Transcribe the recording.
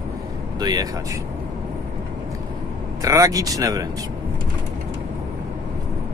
dojechać. Tragiczne wręcz.